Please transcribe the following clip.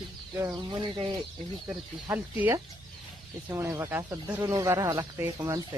मनी ते ही करते, हलती. त्याच्यामुळे बघा, असं धरून उभा राहावं लागतं एक माणसं.